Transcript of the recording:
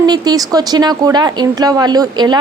తీసుకొచ్చినా కూడా ఇంట్లో వాళ్ళు ఎలా